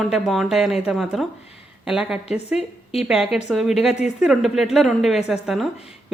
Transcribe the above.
ఉంటే బాగుంటాయని అయితే మాత్రం ఎలా కట్ చేసి ఈ ప్యాకెట్స్ విడిగా తీసి 2 ప్లేట్లో 2 వేసేస్తాను.